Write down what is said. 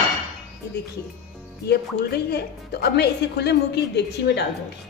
ये देखिए, ये फूल गई है। तो अब मैं इसे खुले मुंह की एक देगची में डाल दूंगी।